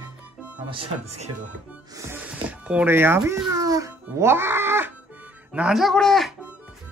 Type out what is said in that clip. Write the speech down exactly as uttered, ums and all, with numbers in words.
話なんですけど。これやべえな。うわー、なんじゃこれ。